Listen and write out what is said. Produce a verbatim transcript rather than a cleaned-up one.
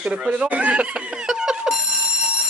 Gonna put it on.